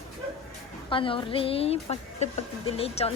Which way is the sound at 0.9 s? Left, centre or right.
Centre.